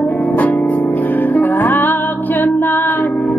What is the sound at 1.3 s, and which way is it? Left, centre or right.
Music, left.